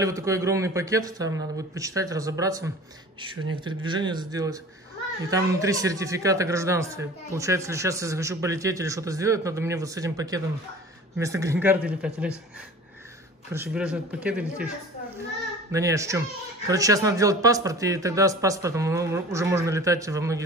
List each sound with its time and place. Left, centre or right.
0.0 s speech: centre
13.5 s speech: centre
15.7 s speech: centre